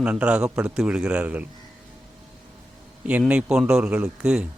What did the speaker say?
நன்றாக படுத்து விடுகிறார்கள். என்னை போன்றவர்களுக்கு.